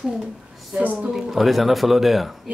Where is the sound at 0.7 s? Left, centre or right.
Right.